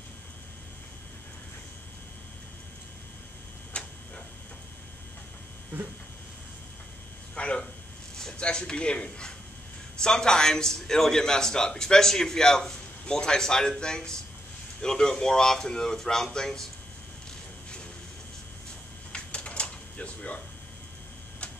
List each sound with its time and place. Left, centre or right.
3.8 s tick-tock: left
7.3 s a sound: left
8.4 s a man's voice: centre
19.1 s typewriter: left